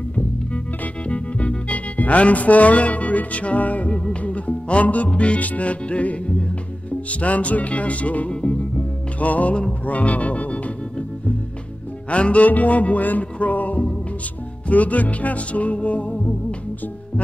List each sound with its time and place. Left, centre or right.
1.0 s music: left
8.3 s music: left